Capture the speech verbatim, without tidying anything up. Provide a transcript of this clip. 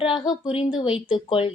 நன்றாக புரிந்து வைத்துக்கொள்.